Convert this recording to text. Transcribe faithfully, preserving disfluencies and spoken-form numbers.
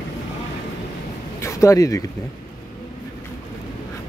투다리도 있네.